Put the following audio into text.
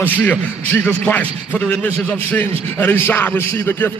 Jesus Christ, for the remissions of sins, and he shall receive the gift.